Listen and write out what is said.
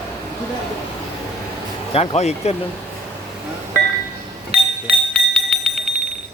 อาจารย์ขออีกเส้นหนึ่ง